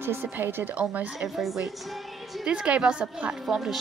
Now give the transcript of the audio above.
Participated almost every week. This gave us a platform to